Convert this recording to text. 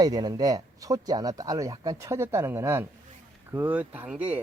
되는데 솟지 않았다. 알로 약간 처졌다는 거는 그 단계에.